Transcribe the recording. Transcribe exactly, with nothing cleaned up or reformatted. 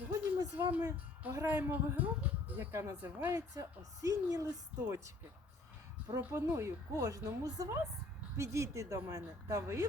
Сьогодні ми з вами пограємо в гру, яка називається "Осінні листочки". Пропоную кожному з вас підійти до мене та вибрати.